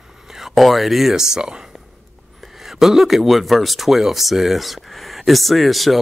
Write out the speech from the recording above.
Or it is so. But look at what verse 12 says. It says, shall